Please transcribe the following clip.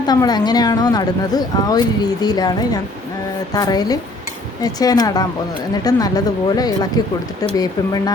നമ്മൾ എങ്ങനെയാണോ നടുന്നത് ആ ഒരു രീതിയിലാണ് ഞാൻ തറയിൽ ചേന നടാൻ പോകുന്നത്. എന്നിട്ട് നല്ലതുപോലെ ഇളക്കി കൊടുത്തിട്ട് വേപ്പിൻ.